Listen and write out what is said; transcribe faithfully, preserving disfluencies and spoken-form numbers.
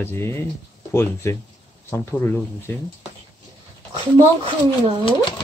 부어주세요. 상토를 넣어주세요. 그만큼이나요?